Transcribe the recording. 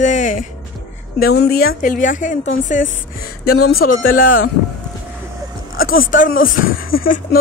De un día el viaje, entonces ya nos vamos al hotel a acostarnos.